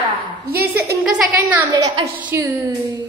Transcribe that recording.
ये इनका सेकंड नाम ले रहे हैं अशु।